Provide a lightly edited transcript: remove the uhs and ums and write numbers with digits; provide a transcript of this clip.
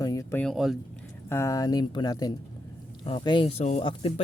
Yun po yung old name po natin. Okay, so active pa.